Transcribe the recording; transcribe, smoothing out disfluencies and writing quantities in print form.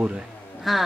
है। हाँ।